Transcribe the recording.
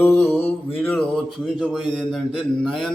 ఈరోజు వీడియోలో చూపించబోయేది ఏంటంటే నయన్.